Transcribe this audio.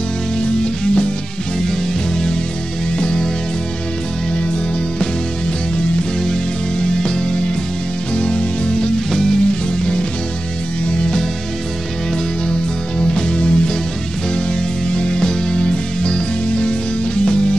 (no speech)